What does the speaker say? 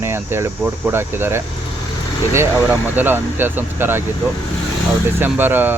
ಅಂತೇಳಿ ಬೋರ್ಡ್ ಕೂಡ ಹಾಕಿದ್ದಾರೆ. ಇದೇ ಅವರ ಮೊದಲ ಅಂತ್ಯ ಸಂಸ್ಕಾರ ಆಗಿದ್ದು, ಅವರು ಡಿಸೆಂಬರ್.